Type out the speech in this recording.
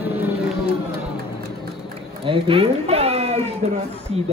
É verdade, dona Cida.